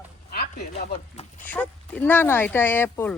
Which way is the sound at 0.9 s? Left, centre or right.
Left.